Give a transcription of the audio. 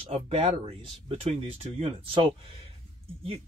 Of batteries between these two units. So